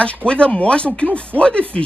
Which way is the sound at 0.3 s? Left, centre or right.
Left.